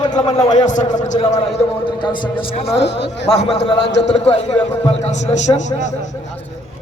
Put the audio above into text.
మండలం వైఎస్ఆర్ కడప జిల్లా వారు ఐదవ బహుమతిని కైవసం చేసుకున్నారు. బహుమతుల రాంజతులకు 5,000 రూపాయల కన్సలేషన్.